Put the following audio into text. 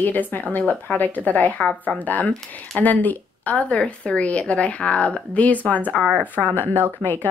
It is my only lip product that I have from them. And then the other three that I have, these ones are from Milk Makeup.